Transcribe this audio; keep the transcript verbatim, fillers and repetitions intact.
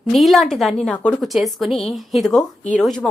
నీలాంటి దాన్ని నా కొడుకు చేసుకుని ఇదిగో ఈ రోజు.